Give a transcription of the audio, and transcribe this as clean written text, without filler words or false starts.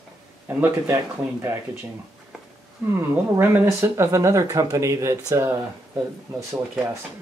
And look at that clean packaging. A little reminiscent of another company that Silicast